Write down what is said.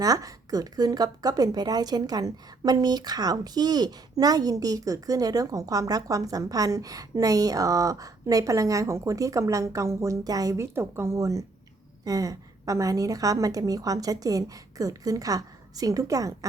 นะเกิดขึ้นก็เป็นไปได้เช่นกัน มันมีข่าวที่น่ายินดีเกิดขึ้นในเรื่องของความรักความสัมพันธ์ ในพลังงานของคนที่กำลังกังวลใจวิตกกังวล ประมาณนี้นะคะ มันจะมีความชัดเจนเกิดขึ้นค่ะ สิ่งทุกอย่าง